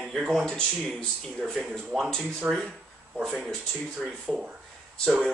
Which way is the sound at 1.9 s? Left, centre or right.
Centre.